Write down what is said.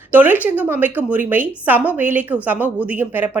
தொழிற்சங்கம் அமைக்கும் உரிமை, சம வேலைக்கு சம ஊதியம் பெறப்பட்ட.